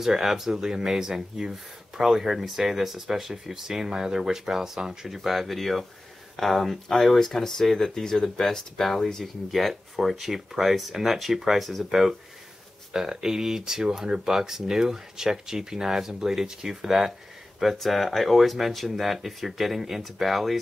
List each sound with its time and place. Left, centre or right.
0.0 s speech: centre